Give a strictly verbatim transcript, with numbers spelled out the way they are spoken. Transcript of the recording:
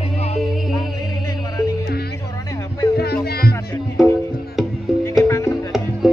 Iki suarane H P ora dadi. Iki pangan.